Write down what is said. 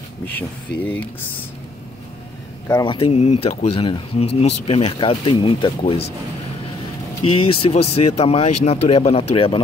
Mission Figs. Cara, mas tem muita coisa, né? No supermercado tem muita coisa. E se você tá mais natureba, natureba,